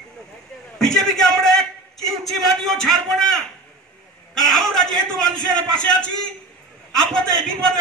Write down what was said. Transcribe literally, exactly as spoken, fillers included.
বিজেপিকে আমরা এক ইঞ্চি মাটিও ছাড়বো না, কারণ আমরা যেহেতু মানুষের পাশে আছি, আপদে বিপদে।